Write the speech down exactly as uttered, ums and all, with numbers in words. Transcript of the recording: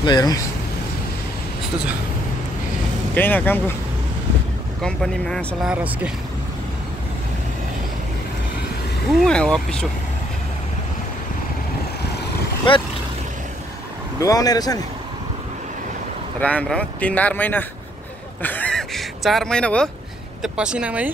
ल हेरौँ यस्तो छ केही न कामको कम्पनीमा सलारस के ऊ अफिस हो। बट डुबाउने रहेछ नि। राम राम तिन चार महिना चार महिना भयो त्यो पसिनामै।